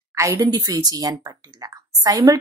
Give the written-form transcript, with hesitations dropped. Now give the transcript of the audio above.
Identify ചെയ്യാൻ പറ്റില്ല.